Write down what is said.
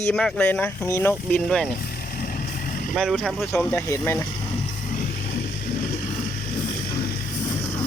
ดีมากเลยนะ มีนกบินด้วยนี่ ไม่รู้ท่านผู้ชมจะเห็นไหมนะ